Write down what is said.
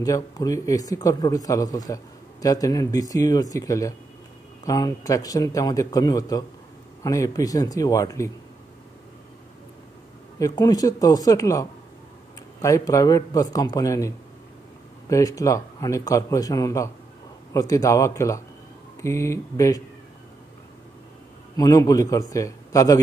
ज्या पूर्वी AC करंटवरती चालत होत्या त्या त्यांनी DCवरती केल्या, कारण ट्रॅक्शन त्यामध्ये कमी होतं आणि एफिशियन्सी वाढली. 1964ला काही प्रायव्हेट बस कंपन्यांनी बेस्टला आणि कॉर्पोरेशनला वरती दावा केला की बेस्ट मोनोपोली करते, दादागिरी.